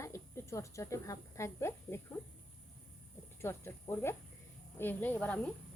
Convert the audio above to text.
একটু চটচটে ভাব থাকবে, দেখুন একটু চটচট করবে। এই হলে এবার আমি